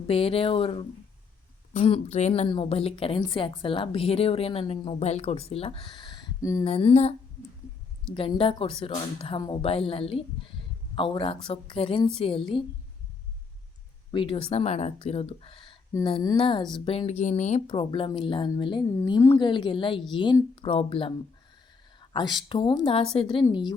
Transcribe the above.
ಬೇರೆಯವ್ರು ನನ್ನ ಮೊಬೈಲಿಗೆ ಕರೆನ್ಸಿ ಹಾಕ್ಸಲ್ಲ, ಬೇರೆಯವ್ರೇನು ನನಗೆ ಮೊಬೈಲ್ ಕೊಡಿಸಿಲ್ಲ. ನನ್ನ ಗಂಡ ಕೊಡಿಸಿರುವಂತಹ ಮೊಬೈಲ್ನಲ್ಲಿ ಅವ್ರು ಹಾಕ್ಸೋ ಕರೆನ್ಸಿಯಲ್ಲಿ ವೀಡಿಯೋಸ್ನ ಮಾಡಾಕ್ತಿರೋದು. ನನ್ನ ಹಸ್ಬೆಂಡ್ಗೇ ಪ್ರಾಬ್ಲಮ್ ಇಲ್ಲ ಅಂದಮೇಲೆ ನಿಮ್ಗಳಿಗೆಲ್ಲ ಏನು ಪ್ರಾಬ್ಲಮ್? ಅಷ್ಟೊಂದು ಆಸೆ ಇದ್ದರೆ ನೀವು.